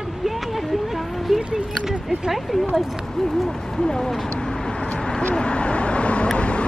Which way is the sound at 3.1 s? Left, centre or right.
Centre.